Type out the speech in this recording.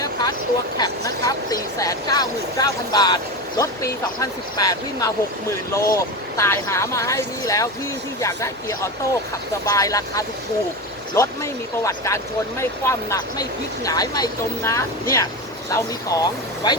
พัสตัวแคปนะครับ 499,000 บาท รถปี 2018 วิ่งมา 60,000 โล ตายหามาให้นี่แล้วพี่ที่อยากได้เกียร์ออโต้ขับสบายราคาถูกๆ รถไม่มีประวัติการชนไม่คว่ำหนัก ไม่พลิกหงายไม่จมน้ำเนี่ย เรามีของไว้